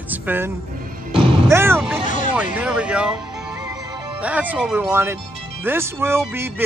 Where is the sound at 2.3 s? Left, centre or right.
Centre.